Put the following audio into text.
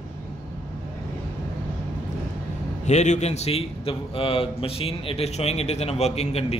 Here you can see the machine, it is showing it is in a working condition.